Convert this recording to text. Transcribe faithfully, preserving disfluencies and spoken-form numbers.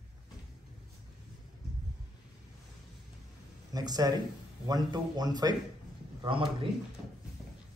Next saree one two one five Ramar green.